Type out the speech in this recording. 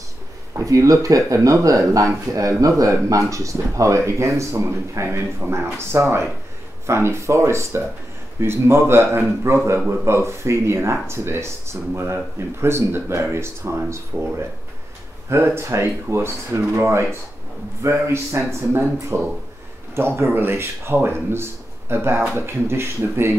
If you look at another Manchester poet, again someone who came in from outside, Fanny Forrester, whose mother and brother were both Fenian activists and were imprisoned at various times for it. Her take was to write very sentimental, doggerelish poems about the condition of being